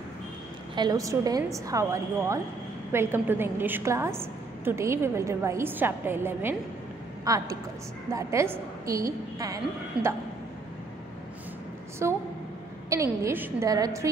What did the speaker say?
Hello students, how are you all? Welcome to the English class. Today we will revise chapter 11, articles, that is A and the. So in English there are three